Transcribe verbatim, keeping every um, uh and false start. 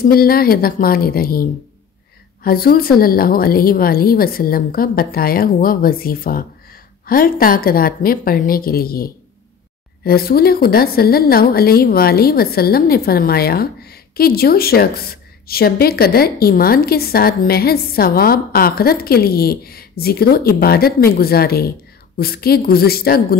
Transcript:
बिस्मिल्लाहिर्रहमानिर्रहीम। हज़ूर सल्लल्लाहु अलैहि वसल्लम का बताया हुआ वज़ीफ़ा हर ताक रात में पढ़ने के लिए। रसूल खुदा सल्लल्लाहु अलैहि वसल्लम ने फरमाया कि जो शख्स शब कदर ईमान के साथ महज़ सवाब आखिरत के लिए ज़िक्र इबादत में गुजारे, उसके गुज़श्ता।